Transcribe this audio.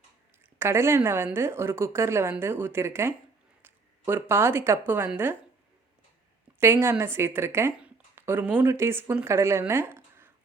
கடலை எண்ணெய் வந்து ஒரு குக்கரில் வந்து ஊற்றிருக்கேன். ஒரு பாதி கப்பு வந்து தேங்காய் எண்ணெய் சேர்த்துருக்கேன். ஒரு 3 டீஸ்பூன் கடலை எண்ணெய்.